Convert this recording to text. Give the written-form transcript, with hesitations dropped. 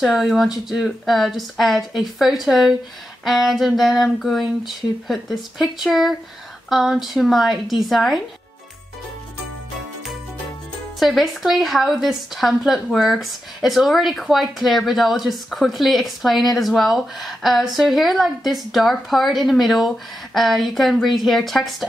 So you want to do just add a photo, and then I'm going to put this picture onto my design. So basically how this template works, it's already quite clear, but I'll just quickly explain it as well. So here, like this dark part in the middle, you can read here text.